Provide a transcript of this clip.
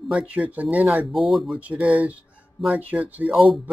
Make sure it's a NanoBoard, which it is. Make sure it's the old